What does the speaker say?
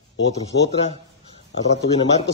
Otros otra. Al rato viene Marcos.